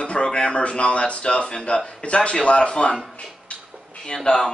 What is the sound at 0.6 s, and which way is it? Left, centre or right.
A man's voice, left.